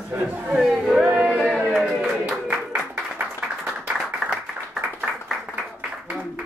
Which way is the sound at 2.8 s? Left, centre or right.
Right.